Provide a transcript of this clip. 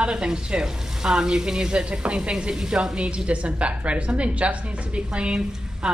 Other things too. You can use it to clean things that you don't need to disinfect, right? If something just needs to be cleaned,